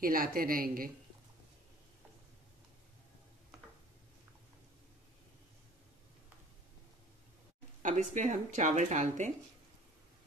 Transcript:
हिलाते रहेंगे। अब इसमें हम चावल डालते हैं।